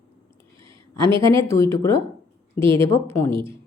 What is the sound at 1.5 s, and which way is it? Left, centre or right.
Speech, centre.